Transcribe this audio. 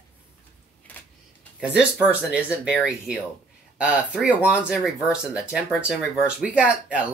Because this person isn't very healed. Three of Wands in reverse and the Temperance in reverse. We got a